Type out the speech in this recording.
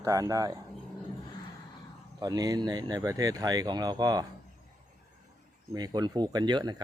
ทานได้ ตอนนี้ในประเทศไทยของเราก็ มีคนปลูกกันเยอะนะครับ